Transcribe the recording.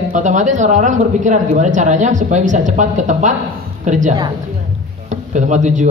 Otomatis orang-orang berpikiran gimana caranya supaya bisa cepat ke tempat kerja, ke tempat tujuan.